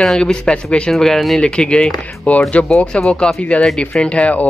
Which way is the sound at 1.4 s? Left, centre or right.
Centre.